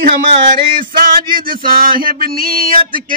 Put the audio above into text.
हमारे साजिद साहिब नीयत के।